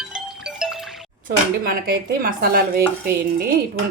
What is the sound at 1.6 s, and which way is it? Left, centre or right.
Speech, right.